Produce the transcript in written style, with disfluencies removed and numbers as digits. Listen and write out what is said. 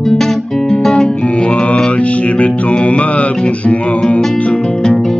Moi qui aimais tant ma conjointe.